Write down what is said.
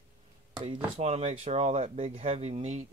But you just want to make sure all that big heavy meat